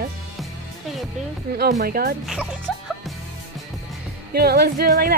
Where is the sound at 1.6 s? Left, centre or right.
Right.